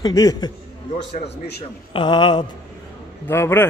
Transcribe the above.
Nije. Još se razmišljamo. A, dobro je.